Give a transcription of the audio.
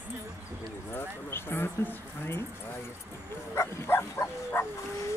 Start ist frei.